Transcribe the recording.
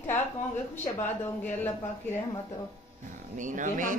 ठाक होंगे, खुशाबाद होंगे, अल्लाह पाक की रहमत हो। आमीन आमीन।